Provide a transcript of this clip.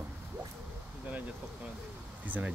11-et fogtam eddig. 11.